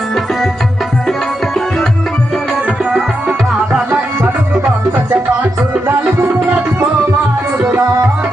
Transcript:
రామ లక్ష్మణులు భక్త శతాక్షులు నలుగురు రఘుకుమారులురా.